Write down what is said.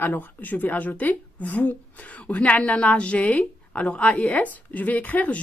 Alors je vais ajouter vous. وهنا عندنا nager, alors AIS, je vais écrire.